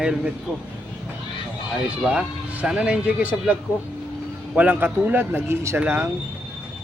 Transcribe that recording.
Helmet ko. Oh, ayos ba? Sana na-enjoy kayo sa vlog ko. Walang katulad, nag-iisa lang.